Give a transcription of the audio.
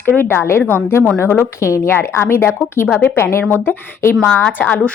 ওই ডালের গন্ধে মনে হলো খেয়ে নিই। আর আমি দেখো কিভাবে প্যানের মধ্যে এই মাছ আলু।